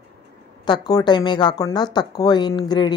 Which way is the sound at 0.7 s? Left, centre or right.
Centre.